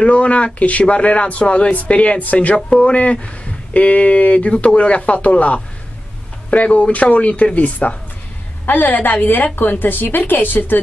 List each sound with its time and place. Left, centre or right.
0.0 s speech: left
8.6 s a woman's voice: left